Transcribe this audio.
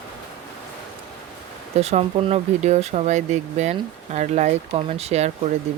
তো সম্পূর্ণ ভিডিও সবাই দেখবেন আর like, comment, share করে দিবেন।